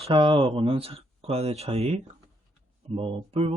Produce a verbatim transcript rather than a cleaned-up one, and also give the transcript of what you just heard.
샤워하고는 색깔의 차이, 뭐 뿔.